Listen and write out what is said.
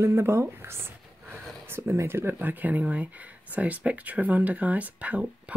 In the box. That's what they made it look like anyway. So Spectre Vondergeist,